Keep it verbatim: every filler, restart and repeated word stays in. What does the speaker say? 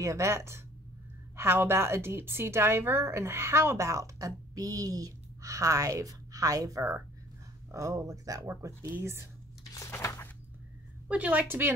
A vet? How about a deep sea diver? And how about a beehive hiver? Oh, look at that, work with bees. Would you like to be an